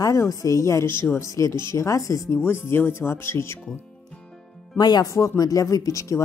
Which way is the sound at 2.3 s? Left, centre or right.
Left.